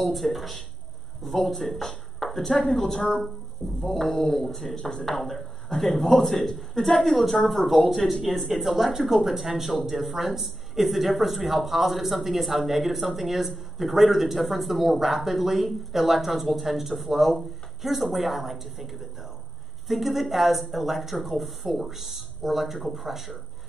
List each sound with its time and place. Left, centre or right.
0.0 s a man's voice: centre